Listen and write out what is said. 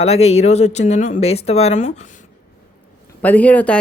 అలాగే ఈరోజు వచ్చిందను బేస్తవారము 17వ.